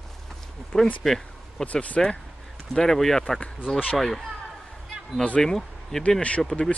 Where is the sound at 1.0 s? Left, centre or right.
Centre.